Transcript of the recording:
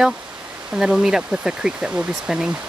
And that'll meet up with the creek that we'll be spending